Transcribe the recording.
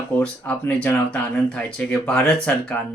Course આપને જણાવતા આનંદ થાય છે કે ભારત સરકારના.